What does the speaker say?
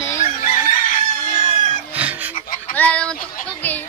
Wala naman tuktok eh.